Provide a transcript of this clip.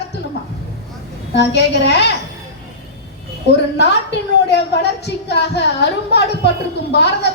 நடத்தணுமா? நான் கேக்குறேன், ஒரு நாட்டினுடைய வளர்ச்சிக்காக அரும்பாடுபட்டிருக்கும் பாரத.